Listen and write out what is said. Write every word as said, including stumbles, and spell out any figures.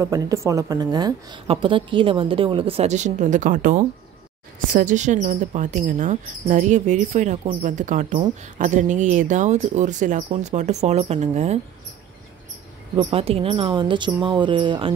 பண்ணிவிட்டு ஃபாலோ பண்ணுங்கள். அப்போ தான் கீழே வந்துட்டு உங்களுக்கு சஜஷன் வந்து காட்டும். சஜஷனில் வந்து பார்த்தீங்கன்னா நிறைய வெரிஃபைடு அக்கௌண்ட் வந்து காட்டும். அதில் நீங்கள் ஏதாவது ஒரு சில அக்கௌண்ட்ஸ் மட்டும் ஃபாலோ பண்ணுங்கள். இப்போ பார்த்தீங்கன்னா நான் வந்து சும்மா ஒரு அஞ்சு.